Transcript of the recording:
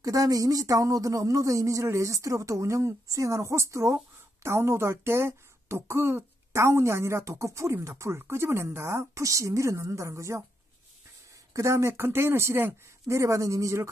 그 다음에 이미지 다운로드는 업로드 이미지를 registry로부터 운영 수행하는 호스트로 다운로드할 때 docker down이 아니라 docker pull입니다. Pull. 끄집어낸다. Push, 밀어넣는다는 거죠. 그 다음에 컨테이너 실행, 내려받은 이미지를.